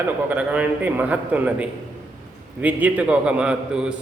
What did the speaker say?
ఒక్కొక్క రకమైన మహత్తు ఉన్నది. విద్యుత్తుకు ఒక మహత్తు,